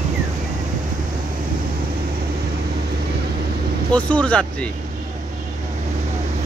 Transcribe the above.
প্রচুর যাত্রী।